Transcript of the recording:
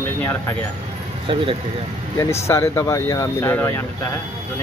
यहाँ रखा गया है, सभी रखे गया, यानी सारे दवा यहाँ मिलेगा। दवा यहाँ मिलता है। जो।